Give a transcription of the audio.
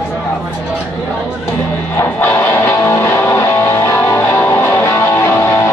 (no speech)